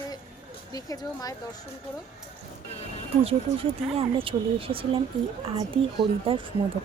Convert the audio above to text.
দেখে যাও, মায়ের দর্শন করো। পুজো টুজো দিয়ে আমরা চলে এসেছিলাম এই আদি হরিদাস মোদক।